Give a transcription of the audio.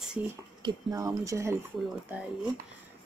सी कितना मुझे हेल्पफुल होता है ये।